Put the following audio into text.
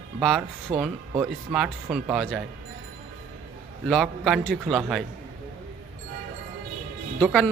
বার phone ও smartphone পাওয়া যায়। Lock country খোলা হয়। দোকান।